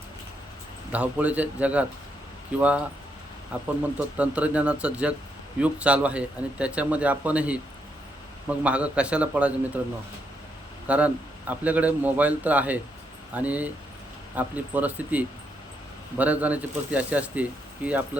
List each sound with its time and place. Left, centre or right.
0.9 s a man's voice: centre
10.8 s a man's voice: centre